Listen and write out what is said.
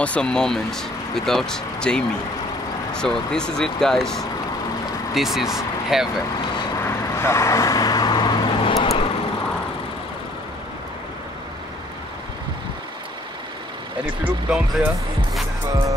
Awesome moment without Jamie. So this is it, guys. This is heaven. And if you look down there, if